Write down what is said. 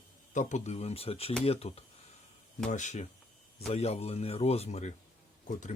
Та подивимося, чи є тут наші заявлені розміри, котрі.